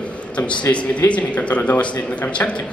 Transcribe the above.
В том числе и с медведями, которые удалось снять на Камчатке.